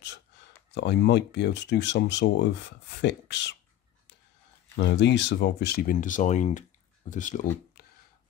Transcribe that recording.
that I might be able to do some sort of fix. Now these have obviously been designed with this little